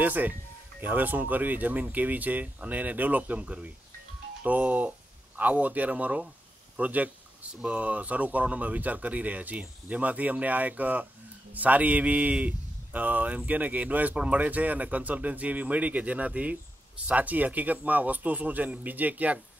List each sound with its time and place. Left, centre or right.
0.0 s speech: right